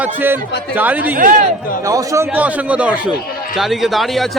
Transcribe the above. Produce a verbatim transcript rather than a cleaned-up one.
পাচ্ছেন চারিদিকে অসংখ্য অসংখ্য দর্শক চারিদিকে দাঁড়িয়ে আছে।